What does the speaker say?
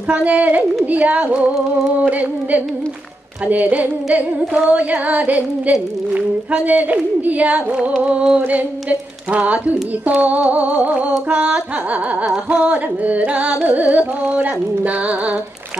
カネレンリアオレンレンカネレンレンソヤレンレンカネレンリアオレンレンアトゥイソカタホラムラムホランナ。